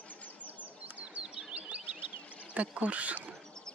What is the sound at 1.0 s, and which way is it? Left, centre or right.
Chirp, right.